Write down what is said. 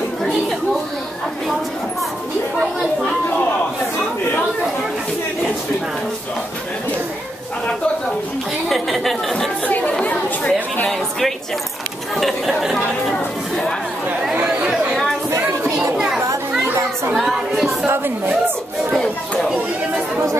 Very nice. Great job. Bothering me about some oven mitts.